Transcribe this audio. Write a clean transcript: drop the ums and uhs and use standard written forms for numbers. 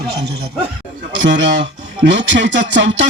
संजय जाधव. तर लोकशाहीचा चौथा.